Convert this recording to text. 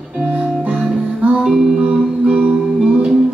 나는 엉엉엉.